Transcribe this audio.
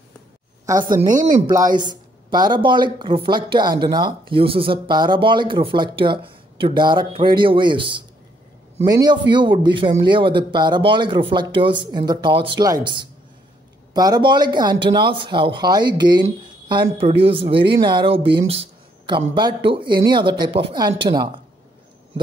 As the name implies, parabolic reflector antenna uses a parabolic reflector to direct radio waves. Many of you would be familiar with the parabolic reflectors in the torch lights. Parabolic antennas have high gain and produce very narrow beams compared to any other type of antenna. The